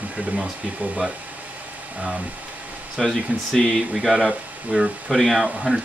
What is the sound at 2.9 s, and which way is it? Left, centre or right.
Speech, centre.